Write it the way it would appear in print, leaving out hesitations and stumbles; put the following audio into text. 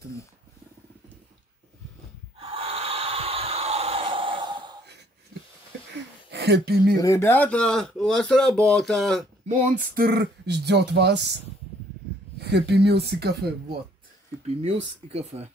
Happy Meal. Ребята, у вас работа. Монстр ждет вас. Happy Meals и кафе. Вот. Happy Meals и кафе.